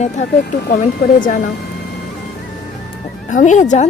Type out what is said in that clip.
থাকো একটু কমেন্ট করে জানাও। আমিও জান।